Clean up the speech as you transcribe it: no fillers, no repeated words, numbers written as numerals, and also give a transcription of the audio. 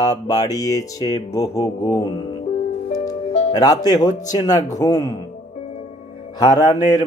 বাড়িয়েছে বহু গুণ। রাতে হচ্ছে না ঘুম, হারানের।